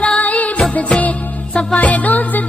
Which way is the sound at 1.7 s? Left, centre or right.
Left.